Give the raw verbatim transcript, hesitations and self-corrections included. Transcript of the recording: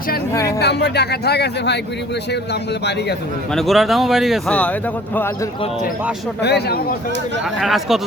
গুড়ির দাম বলে ডাকাত হয়ে গেছে ভাই, গুড়ি বলে সেই দাম বলে বাড়ি গেছে বলে। মানে গোড়ার দামও বাইরে গেছে। হ্যাঁ, এটা কত বাজার করছে পাঁচশো টাকা। আ- আজ কত?